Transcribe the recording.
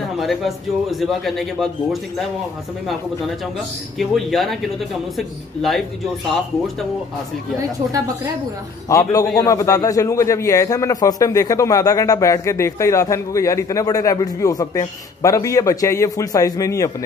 हमारे पास जो ज़िबा करने के बाद गोश्त निकला है वो हसन भाई मैं आपको बताना चाहूँगा कि वो 11 किलो तक हमने उसे लाइव जो साफ गोश्त है वो हासिल किया था। छोटा बकरा है पूरा। आप लोगों को मैं बताता चलूंगा, जब ये आए थे मैंने फर्स्ट टाइम देखा तो मैं आधा घंटा बैठ के देखता ही रहा था इनको कि यार इतने बड़े रैबिट्स भी हो सकते हैं, पर अभी ये बच्चे हैं, ये फुल साइज में नहीं है अपने।